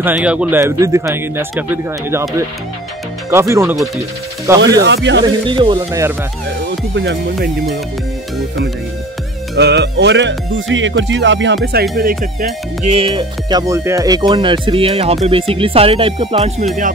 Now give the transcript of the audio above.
दिखाएंगे आपको, लाइब्रेरी दिखाएंगे, नेस्कैफे दिखाएंगे, जहाँ पे काफ़ी रौनक होती है। काफ़ी। आप यहाँ हिंदी के बोलना यार मैं। तू पंजाबी बोल, मैं हिंदी बोल, कोई नहीं, वो समझ आएगी। और दूसरी एक और चीज़ आप यहाँ पे साइड पे देख सकते हैं, ये क्या बोलते हैं, एक और नर्सरी है। यहाँ पे बेसिकली सारे टाइप के प्लांट्स मिलते हैं।